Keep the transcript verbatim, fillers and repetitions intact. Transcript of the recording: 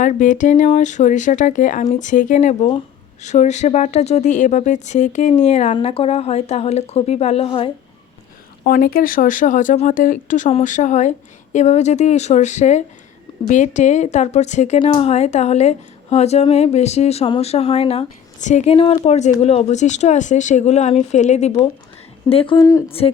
আর বেটে নেওয়া সরিষাটাকে আমি ছেঁকে নেব। সরিষা বাটা যদি এভাবে ছেঁকে নিয়ে রান্না করা হয় তাহলে খুবই ভালো হয়। অনেকের সর্ষে হজম হতে একটু সমস্যা হয়, এভাবে যদি সর্ষে বেটে তারপর ছেঁকে নেওয়া হয় তাহলে হজমে বেশি সমস্যা হয় না। ছেঁকে নেওয়ার পর যেগুলো অবশিষ্ট আছে সেগুলো আমি ফেলে দিব। দেখুন।